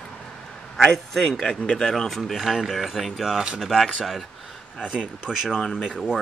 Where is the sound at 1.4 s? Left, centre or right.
Left.